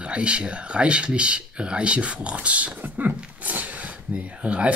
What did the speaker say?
Reichlich reiche Frucht. Nee, reife.